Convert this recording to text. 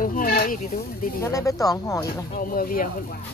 ห่ออีกดีดูดีๆ แล้วได้ใบตองห่ออีกนะ เอาเมือเวียงพุ่น